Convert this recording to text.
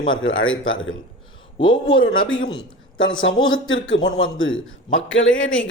அழைத்தார்கள். ஒவ்வொரு நபியும் தன் சமூகத்திற்கு முன் வந்து, மக்களே, நீங்கள்